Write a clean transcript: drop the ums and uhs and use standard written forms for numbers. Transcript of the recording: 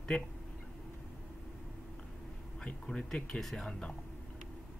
で、はい、これで形勢判断。